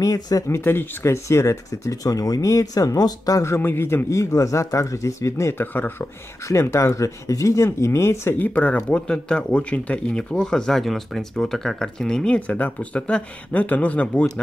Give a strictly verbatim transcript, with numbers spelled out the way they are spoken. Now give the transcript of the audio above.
Имеется металлическое серое, так сказать, лицо у него имеется, нос также мы видим, и глаза также здесь видны, это хорошо. Шлем также виден, имеется и проработано очень-то и неплохо. Сзади у нас, в принципе, вот такая картина имеется, да, пустота, но это нужно будет.